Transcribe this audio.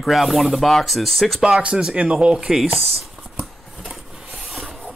Grab one of the boxes. 6 boxes in the whole case.